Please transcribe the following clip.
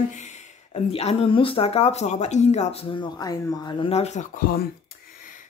Die anderen Muster gab es noch, aber ihn gab es nur noch einmal. Und da habe ich gesagt, komm,